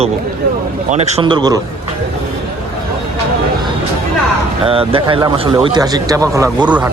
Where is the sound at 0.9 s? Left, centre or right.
Right.